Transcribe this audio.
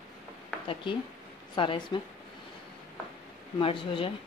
ताकि सारा इसमें मर्ज हो जाए।